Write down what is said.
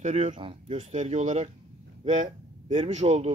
Gösteriyor gösterge olarak ve vermiş olduğu.